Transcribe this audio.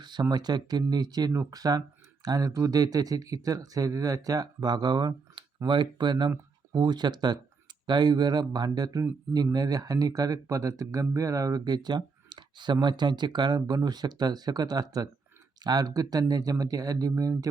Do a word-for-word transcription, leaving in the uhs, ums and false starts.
समस्या, किडनीचे नुकसान आणि हृदय तसेच इतर शरीराच्या भागावर वाईट परिणाम होऊ शकतात. काही वेळा भांड्यातून निघणारे हानिकारक पदार्थ गंभीर आरोग्याच्या समस्यांचे कारण बनवू शकतात शकत असतात. आरोग्य तज्ज्ञांच्या मते ॲल्युमिनियमच्या.